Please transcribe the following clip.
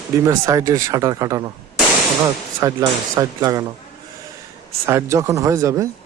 বিমের সাইডের শাটার খাটানো, অর্থাৎ সাইড লাগানো। সাইড যখন হয়ে যাবে।